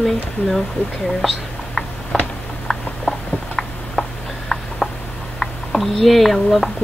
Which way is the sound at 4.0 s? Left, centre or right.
Centre.